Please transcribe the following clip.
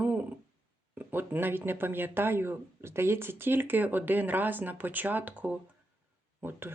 Ну, от навіть не пам'ятаю, здається, тільки один раз на початку, от.